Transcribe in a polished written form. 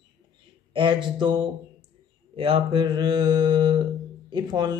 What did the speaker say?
As दो, या फिर इफ।